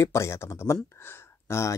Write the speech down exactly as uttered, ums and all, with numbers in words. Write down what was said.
Wiper ya teman-teman. Nah,